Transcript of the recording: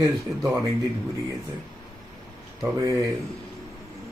সে তো অনেকদিন ঘুরে গেছে। তবে।